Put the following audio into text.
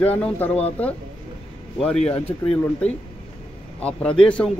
మధ్యాహ్నం తర్వాత వారి అంత్యక్రియలు ఉంటాయి. ఆ ప్రదేశం.